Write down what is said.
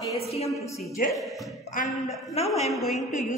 ASTM procedure, and now I am going to use.